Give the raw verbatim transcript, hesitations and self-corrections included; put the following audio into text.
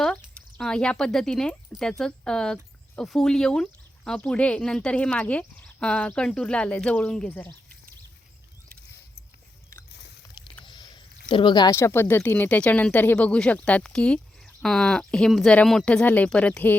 अ, ह्या पद्धतीने त्याचं अ, फूल येऊन अ, पुढे नंतर हे मागे अ, कंटूरला आलं आहे. जवळून घे जरा. तर बघा अशा पद्धतीने. त्याच्यानंतर हे बघू शकतात की अ, हे जरा मोठं झालं आहे, परत हे.